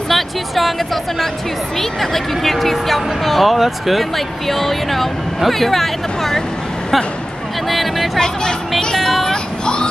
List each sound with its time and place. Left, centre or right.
0.1 s music: centre
1.8 s speech: centre
7.7 s speech: centre
8.7 s music: centre
9.3 s vehicle: left